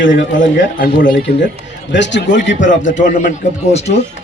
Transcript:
வழங்க அன்போடு அழைக்கின்றேன். Best goal keeper of the tournament cup goes to.